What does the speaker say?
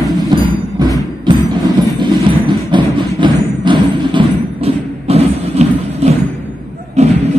(no speech)